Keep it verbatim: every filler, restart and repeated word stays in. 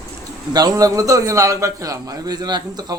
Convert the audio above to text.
দারুণ লাগলো তো, ওই জন্য আরেকবার খেলাম। আমি ভেবেছিলাম এখন তো খাবো।